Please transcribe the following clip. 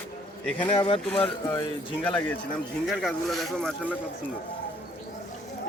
এখানে আবার তোমার ওই ঝিঙ্গা লাগিয়েছিলাম, ঝিঙ্গার গাছগুলো দেখো মাশাআল্লাহ কত সুন্দর।